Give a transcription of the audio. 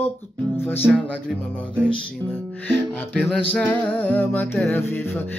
Turva-se a lágrima nordestina, apenas a matéria viva.